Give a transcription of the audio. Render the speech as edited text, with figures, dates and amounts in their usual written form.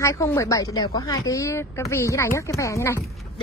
2017 thì đều có hai cái vì như này nhá, cái vè như này.